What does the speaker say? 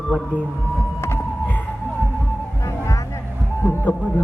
วันเดียว เหมือนกับว่า